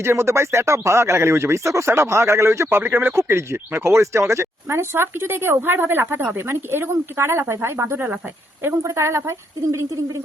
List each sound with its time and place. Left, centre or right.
0.0 s speech: right